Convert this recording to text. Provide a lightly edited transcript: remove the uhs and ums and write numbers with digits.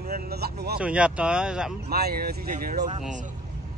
Nó dặm đúng không? Chủ nhật nó dặm. Mai chương trình nó đâu? Ừ.